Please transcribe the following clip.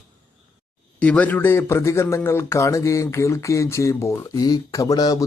ഇവരുടെ പ്രതികരണങ്ങൾ കാണുകയും കേൾക്കുകയും ചെയ്യുമ്പോൾ ഈ കപട.